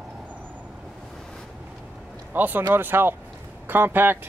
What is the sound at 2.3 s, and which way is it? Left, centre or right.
Speech, right.